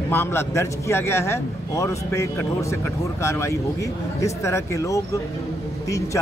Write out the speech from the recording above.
मामला दर्ज किया गया है और उस पर कठोर से कठोर कार्रवाई होगी। इस तरह के लोग 3-4।